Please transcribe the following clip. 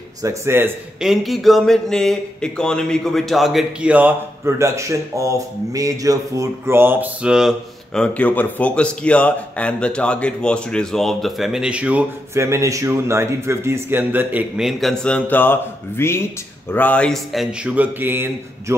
success. इनकी government ने economy को भी टारगेट किया, production of major food crops के ऊपर फोकस किया and the target was to resolve the famine issue. Famine issue 1950s के अंदर एक मेन कंसर्न था। Wheat, rice and sugar cane जो